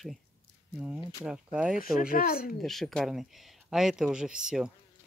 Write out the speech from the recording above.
Ну, травка. А это уже да, шикарный. А это уже все.